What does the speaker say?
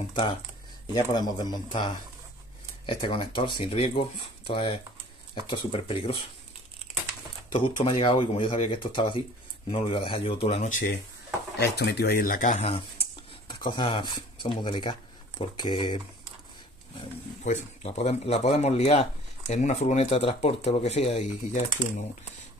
Desmontar. Y ya podemos desmontar este conector sin riesgo. Esto es súper peligroso. Esto justo me ha llegado y como yo sabía que esto estaba así, no lo iba a dejar yo toda la noche esto metido ahí en la caja. Estas cosas son muy delicadas porque pues la podemos liar en una furgoneta de transporte o lo que sea y ya esto no.